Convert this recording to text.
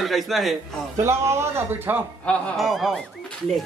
कैसना है? हाँ। चला आवा गा, बैठा। हाँ, हाँ, हाँ, हाँ। ले।